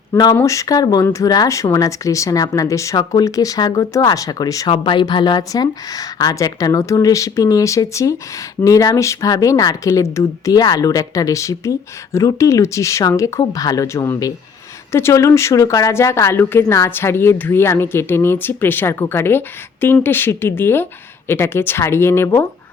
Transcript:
নমস্কার বন্ধুরা, সুমনাজ ক্রিয়েশনে আপনাদের সকলকে স্বাগত। আশা করি সবাই ভালো আছেন। আজ একটা নতুন রেসিপি নিয়ে এসেছি, নিরামিষভাবে নারকেলের দুধ দিয়ে আলুর একটা রেসিপি। রুটি লুচির সঙ্গে খুব ভালো জমবে। তো চলুন শুরু করা যাক। আলুকে না ছাড়িয়ে ধুয়ে আমি কেটে নিয়েছি। প্রেশার কুকারে 3টে সিটি দিয়ে এটাকে ছাড়িয়ে নেব।